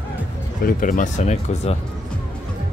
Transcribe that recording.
Priprema se neko za.